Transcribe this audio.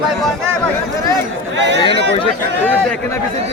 এখানে পয়সা।